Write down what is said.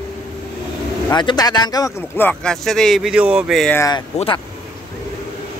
Chúng ta đang có một loạt series video về Hữu Thạch.